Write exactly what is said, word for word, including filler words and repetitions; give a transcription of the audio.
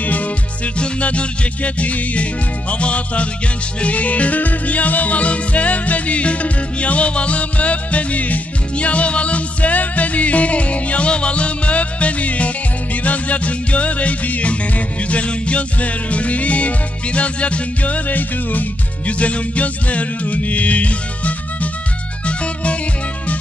Sırtındadır ceketi, hava atar gençleri. Yalovalım sev beni, Yalovalım öp beni, Yalovalım sev beni, Yalovalım öp beni. Biraz yakın göreydim güzelim gözlerini, biraz yakın göreydim güzelim gözlerini.